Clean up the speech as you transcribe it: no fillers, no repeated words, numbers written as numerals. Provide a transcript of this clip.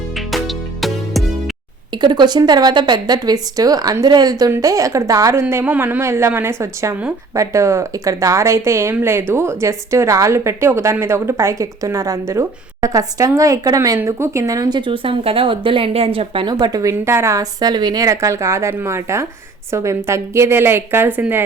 ఇక్కడికి వచ్చిన తర్వాత పెద్ద ట్విస్ట్, అందరూ వెళ్తుంటే అక్కడ దారి ఉందేమో మనము వెళ్దాం అనేసి వచ్చాము. బట్ ఇక్కడ దారి అయితే ఏం లేదు, జస్ట్ రాళ్ళు పెట్టి ఒకదాని మీద ఒకటి పైకి ఎక్కుతున్నారు అందరూ. కష్టంగా ఎక్కడం ఎందుకు, కింద నుంచి చూసాం కదా వద్దులేండి అని చెప్పాను. బట్ వింటారా, అస్సలు వినే రకాలు కాదనమాట. సో మేము తగ్గేదేలా ఎక్కాల్సిందే.